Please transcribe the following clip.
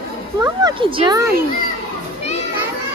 मामा की जान।